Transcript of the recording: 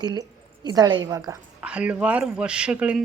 ಇದ್ದಾಳೆ ಇವಾಗ. ಹಲವಾರು ವರ್ಷಗಳಿಂದ.